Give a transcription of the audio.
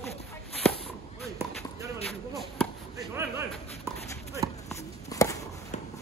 やればできる。ここ。はい、ドライブドライブ。はい。